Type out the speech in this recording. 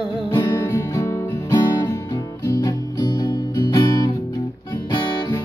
(no speech)